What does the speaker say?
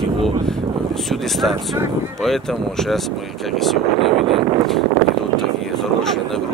Его всю дистанцию. Поэтому сейчас мы, как и сегодня видим, идут такие хорошие нагрузки.